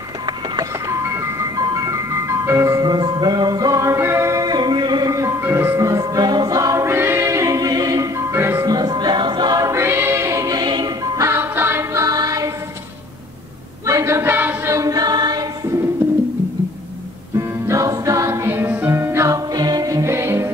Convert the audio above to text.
Christmas bells are ringing, Christmas bells are ringing, Christmas bells are ringing. How time flies when compassion dies. No stockings, no candy canes.